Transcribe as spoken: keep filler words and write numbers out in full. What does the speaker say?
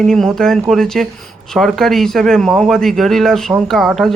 মোতায়েন করেছে। সরকারি হিসেবে মাওবাদী গেরিলার সংখ্যা আট হাজার।